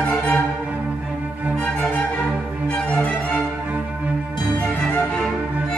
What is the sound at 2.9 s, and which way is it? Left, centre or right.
Music, centre.